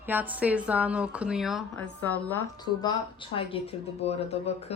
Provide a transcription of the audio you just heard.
Yatsı ezanı okunuyor. Aziz Allah. Tuğba çay getirdi bu arada bakın.